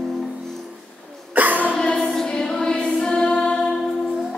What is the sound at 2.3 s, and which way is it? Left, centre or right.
Music, centre.